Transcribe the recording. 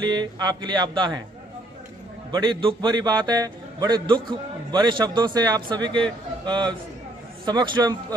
लिए आपके लिए आपदा है। बड़ी दुख भरी बात है, बड़े दुख भरे शब्दों से आप सभी के समक्ष जो।